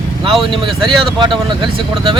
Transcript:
ನಾವು ನಿಮಗೆ ಸರಿಯಾದ ಪಾಠವನ್ನು ಕಲಿಸಿಕೊಡ್ತೇವೆ.